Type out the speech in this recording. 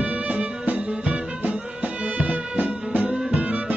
(no speech)